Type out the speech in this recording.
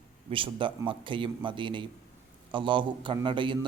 വിശുദ്ധ മക്കയും മദീനയും. അള്ളാഹു കണ്ണടയുന്ന.